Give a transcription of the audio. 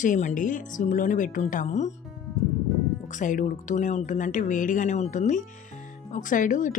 చేయమండి, సిమ్లోనే పెట్టుంటాము. ఒక సైడ్ ఉడుకుతూనే ఉంటుంది, అంటే వేడిగానే ఉంటుంది. ఒక సైడు ఇట్లా.